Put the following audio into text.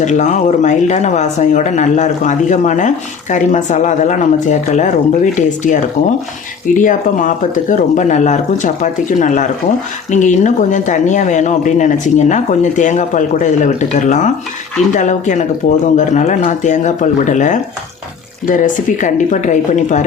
ஒரு மைல்டான வாசனையோட நல்லாயிருக்கும். அதிகமான கறி மசாலா அதெல்லாம் நம்ம சேர்க்கலை, ரொம்பவே டேஸ்டியாக இருக்கும். இடியாப்பம் ஆப்பத்துக்கு ரொம்ப நல்லாயிருக்கும், சப்பாத்திக்கும் நல்லாயிருக்கும். நீங்கள் இன்னும் கொஞ்சம் தண்ணியாக வேணும் அப்படின்னு நினச்சிங்கன்னா கொஞ்சம் தேங்காய் பால் கூட இதில் விட்டுக்கிறலாம். இந்த அளவுக்கு எனக்கு போதுங்கிறனால நான் தேங்காய் பால் விடலை. இந்த ரெசிபி கண்டிப்பாக ட்ரை பண்ணி பாருங்கள்.